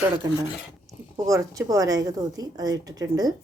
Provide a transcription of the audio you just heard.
കൊടുക്കേണ്ടതാണ്. ഉപ്പ് കുറച്ച് പോരായിക തോന്നി, അത് ഇട്ടിട്ടുണ്ട്.